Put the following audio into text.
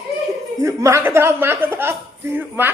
মাকে দাও, মাকে দাও, মা।